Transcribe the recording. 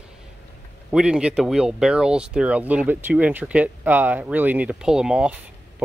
We didn't get the wheel barrels. They're a little bit too intricate. Really need to pull them off.